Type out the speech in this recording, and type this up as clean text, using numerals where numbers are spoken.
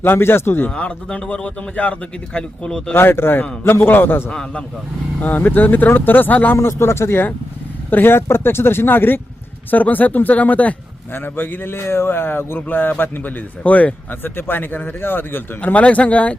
लांबी जास्त होती. अर्ध दंड वर होतं, म्हणजे अर्ध किती खाली खोल होतं. राईट, लंबुकळा होता असं. हा, लांबका. हा, मित्रांनो, तरस हा लांब नसतो, लक्षात घ्या. तर हे आहेत प्रत्यक्षदर्शी नागरिक. सरपंच साहेब, तुमचं काय मत आहे? नाही नाही, बघितलेले ग्रुपला बातमी पडली होती सर. आणि सत्य पाहणी करण्यासाठी गावात गेलतो मी. आणि मला एक सांगा.